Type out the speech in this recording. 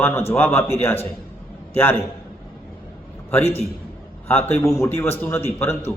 જવાબ આપી રહ્યા છે. ત્યારે ફરીથી આ કંઈ બહુ મોટી વસ્તુ નથી, પરંતુ